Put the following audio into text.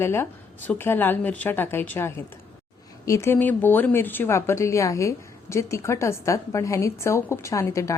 आपल्याला सुक्या लाल मिरच्या टाकायच्या आहेत. इथे मी बोर मिरची वापरलेली आहे, जे तिखट असतात, पण ह्यानी चव खूप छान येते.